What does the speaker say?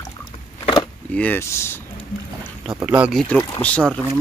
Yes. Dapat lagi truk besar teman-teman.